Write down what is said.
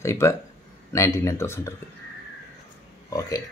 இப்போ 99,000 இருக்குது. ஓகே.